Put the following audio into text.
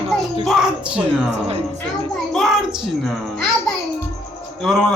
পারছি না, পারছি না। এবার আমার।